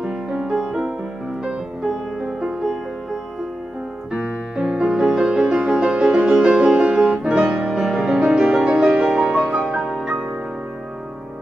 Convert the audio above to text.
(no speech)